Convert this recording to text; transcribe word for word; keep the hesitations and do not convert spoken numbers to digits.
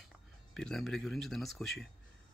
Birdenbire görünce de nasıl koşuyor.